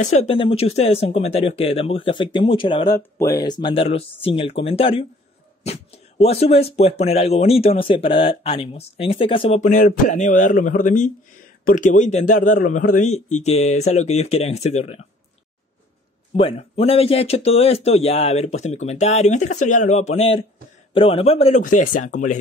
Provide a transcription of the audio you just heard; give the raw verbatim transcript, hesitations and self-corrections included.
Eso depende mucho de ustedes, son comentarios que tampoco es que afecten mucho, la verdad. Puedes mandarlos sin el comentario. O a su vez puedes poner algo bonito, no sé, para dar ánimos. En este caso voy a poner planeo dar lo mejor de mí, porque voy a intentar dar lo mejor de mí y que sea lo que Dios quiera en este torneo. Bueno, una vez ya hecho todo esto, ya haber puesto mi comentario, en este caso ya no lo voy a poner, pero bueno, pueden poner lo que ustedes sean, como les digo.